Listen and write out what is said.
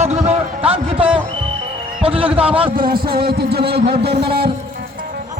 কাঙ্ক্ষিত প্রতিযোগিতা আবার। ঐতিহ্যবাহী ঘোড়দৌড় মেলার।